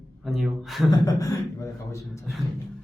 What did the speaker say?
아니요. 이번에 가보시면 참 좋겠네요.